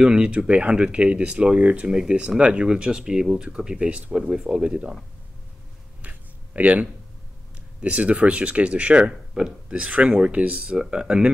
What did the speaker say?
Don't need to pay 100K this lawyer to make this and that. You will just be able to copy paste what we've already done. Again, this is the first use case, the share, but this framework is